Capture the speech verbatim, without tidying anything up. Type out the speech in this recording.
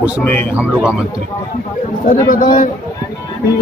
उसमें हम लोग आमंत्रित थे। सर बताएं।